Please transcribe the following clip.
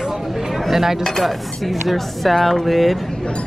And I just got Caesar salad.